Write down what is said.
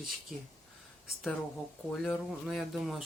Старого кольору. Ну, я думаю,